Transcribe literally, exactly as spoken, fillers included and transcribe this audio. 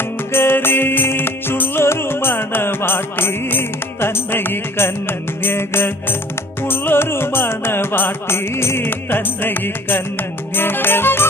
അലങ്കരിച്ചുള്ളൊരു മണവാട്ടി തന്നെ ഈ കന്യകൾ, ഉള്ളൊരു മണവാട്ടി തന്നെ ഈ കന്യകൾ.